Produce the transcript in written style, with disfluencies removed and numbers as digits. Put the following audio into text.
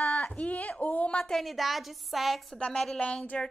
E o Maternidade e Sexo, da Mary Lander.